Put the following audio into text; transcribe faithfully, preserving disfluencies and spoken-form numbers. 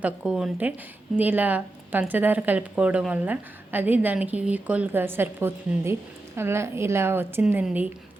తక్కువ ఉంటే ఇలా పంచదార కలుపుకోవడం వల్ల అది దానికి ఈక్వల్గా సరిపోతుంది. అలా ఇలా వచ్చిందండి.